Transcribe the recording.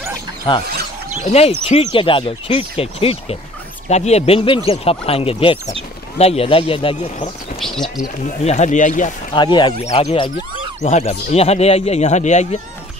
हाँ नहीं, छीट के डालो, छीट के, छीट के, ताकि ये बिन बिन के सब खाएंगे देर तक। लाइए लाइए लाइए, थोड़ा यहाँ ले आइए, आगे आइए, आगे आइए, वहाँ डालिए, यहाँ ले आइए, यहाँ ले आइए।